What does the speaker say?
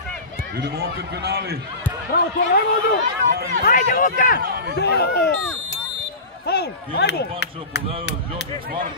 Idemo opet penali. Bravo, to, ajmo, Ajde, Luka! Faul, ajmo! Dinamo Pančevo pozdravlja vas Đorđe Čvark.